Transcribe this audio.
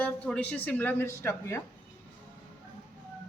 तर थोडीशी सिमला मिर्च टाकूया.